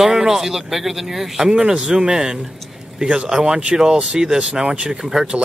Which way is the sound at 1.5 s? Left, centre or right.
Right.